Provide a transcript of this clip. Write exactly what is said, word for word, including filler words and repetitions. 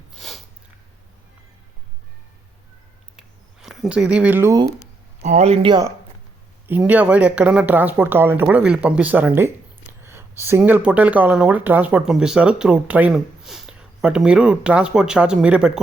Friends, ఇది వీళ్ళు all India India wide ఎక్కడైనా ట్రాన్స్పోర్ట్ కావాలంటే కూడా వీళ్ళు పంపిస్తారండి. సింగిల్ పొట్టేలు కావాలన్నా కూడా ట్రాన్స్పోర్ట్ పంపిస్తారు through train. But మీరు ట్రాన్స్పోర్ట్ ఛార్జ్ మీరే పెట్టుకో.